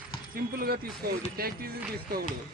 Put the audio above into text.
సింపుల్గా తీసుకోకూడదు, టేక్ ఈజీగా తీసుకోకూడదు.